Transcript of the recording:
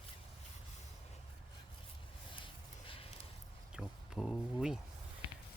จบปุ้ย